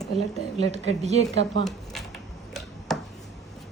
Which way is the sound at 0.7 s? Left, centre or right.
Right.